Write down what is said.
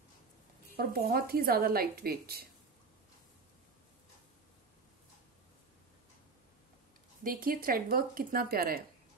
और बहुत ही ज्यादा लाइट वेट। देखिए थ्रेड वर्क कितना प्यारा है।